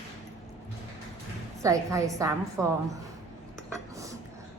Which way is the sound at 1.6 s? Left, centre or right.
Centre.